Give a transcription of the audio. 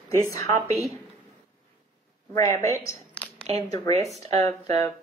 This Hoppy rabbit and the rest of the